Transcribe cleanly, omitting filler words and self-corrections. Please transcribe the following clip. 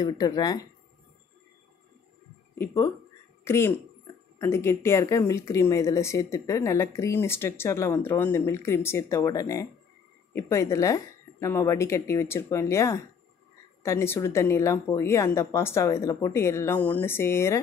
விட்டுடுறேன். இப்போது க்ரீம், அந்த கெட்டியாக இருக்க மில்க் க்ரீமை இதில் சேர்த்துட்டு நல்லா க்ரீமி ஸ்ட்ரக்சரில் வந்துடும் அந்த மில்க் க்ரீம் சேர்த்த உடனே. இப்போ இதில் நம்ம வடிகட்டி வச்சுருக்கோம் இல்லையா, தண்ணி சுடு தண்ணியெல்லாம் போய் அந்த பாஸ்தாவை இதில் போட்டு எல்லாம் ஒன்று சேர.